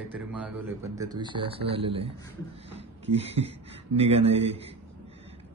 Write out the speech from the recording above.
काहीतरी मागवलंय, पण त्यात विषय असा झालेला आहे की निघा नाही.